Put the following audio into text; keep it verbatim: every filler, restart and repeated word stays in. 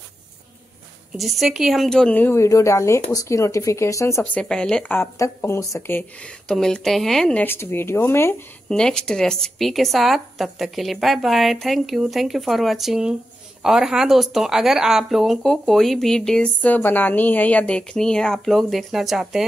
जिससे कि हम जो न्यू वीडियो डालें उसकी नोटिफिकेशन सबसे पहले आप तक पहुंच सके। तो मिलते हैं नेक्स्ट वीडियो में नेक्स्ट रेसिपी के साथ। तब तक के लिए bye bye, thank you, thank you for watching. और हाँ दोस्तों, अगर आप लोगों को कोई भी डिश बनानी है या देखनी है, आप लोग देखना चाहते हैं।